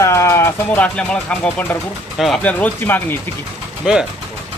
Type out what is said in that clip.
समोर असल्यामुळे खामगाव पंढरपूर आपल्याला रोजची मागणी आहे चिकीची. बर.